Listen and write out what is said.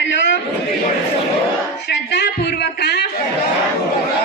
ಶ್ರದ್ಧಾಪೂರ್ವಕ.